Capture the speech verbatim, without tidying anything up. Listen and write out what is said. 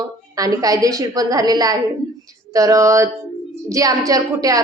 आणि कायदेशीर पण झालेलं आहे. तर अ, जे आमच्यावर खोटे.